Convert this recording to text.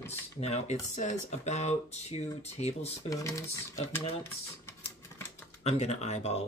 Now it says about 2 tablespoons of nuts. I'm gonna eyeball